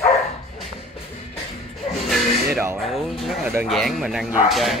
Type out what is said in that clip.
Chế độ ăn uống rất là đơn giản, mình ăn gì cho ăn.